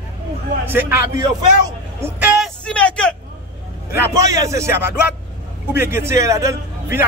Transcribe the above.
Se abi yo fè w, ou estime ke rapò ULCC a pa dwat, oubyen gen ti erè ladan l, vin.